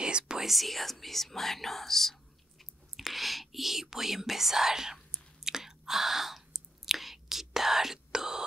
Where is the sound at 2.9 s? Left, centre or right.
Centre.